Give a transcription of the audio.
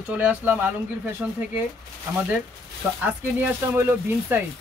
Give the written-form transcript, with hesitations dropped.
চলে আসলাম আলমগীর ফ্যাশন থেকে আমাদের। তো আজকে নিয়ে আসলাম হলো বিন সাইজ।